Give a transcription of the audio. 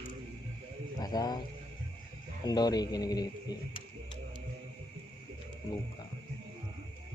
Pasang, kendori gini gini, buka.